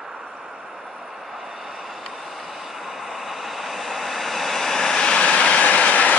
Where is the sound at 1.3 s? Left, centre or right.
Centre; by 5.1 s left.